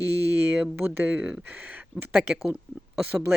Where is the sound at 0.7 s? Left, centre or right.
Right.